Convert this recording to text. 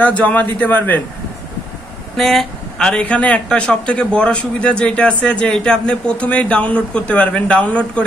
জমা দিতে পারবেন। আর এখানে একটা সব থেকে বড় সুবিধা যেটা আছে, যে এটা আপনি প্রথমেই ডাউনলোড করতে পারবেন। ডাউনলোড করে।